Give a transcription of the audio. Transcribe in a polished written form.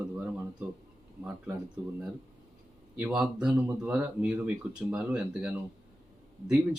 ద్వారా మనతో మాట్లాడుతూ ఉన్నారు. ఈ వాగ్దానము ద్వారా మీరు మీ కుటుంబాలు ఎంతగానో దీవించ.